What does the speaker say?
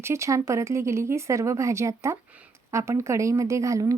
छान परतली गेली की सर्व भाजी आता आपण कढईमध्ये घालून.